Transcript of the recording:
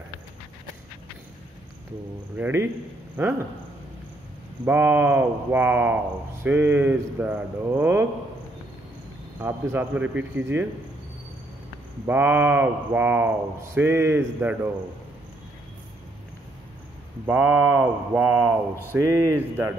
है। तो रेडी? हाँ, Bow wow says the dog. आप भी साथ में रिपीट कीजिए। Bow wow says the dog. Bow wow says the